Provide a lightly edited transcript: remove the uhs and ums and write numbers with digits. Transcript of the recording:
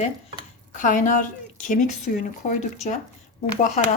Kaynar kemik suyunu koydukça bu baharat.